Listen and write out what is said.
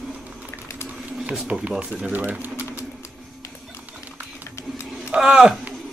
There's Pokeballs sitting everywhere. Ah!